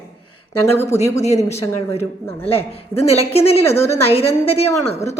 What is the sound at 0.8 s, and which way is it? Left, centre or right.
A man's voice, left.